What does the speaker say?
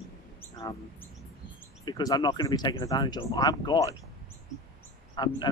Because I'm not going to be taken advantage of. I'm God.